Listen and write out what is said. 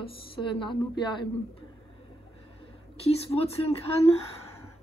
Dass eine Anubia im Kies wurzeln kann.